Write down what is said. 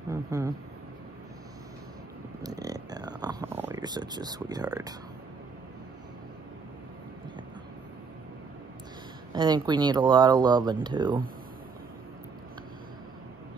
Mm-hmm. Yeah. Oh, you're such a sweetheart. Yeah. I think we need a lot of loving, too.